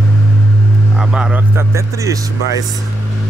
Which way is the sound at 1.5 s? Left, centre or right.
Right.